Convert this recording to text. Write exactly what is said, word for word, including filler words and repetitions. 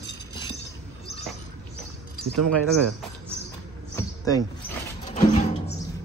Dito mo kaya ilagay ah. Teng.